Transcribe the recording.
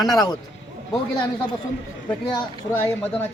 आहोत. भाऊ, गेल्या अनेक दिवसापासून प्रक्रिया सुरू आहे मतदानाची.